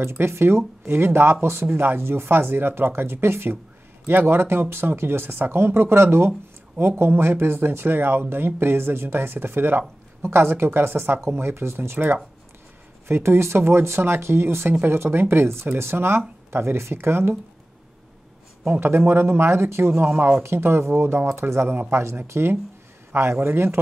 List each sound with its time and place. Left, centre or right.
0.2 s speech: right
13.1 s speech: right
18.8 s speech: right
21.3 s speech: right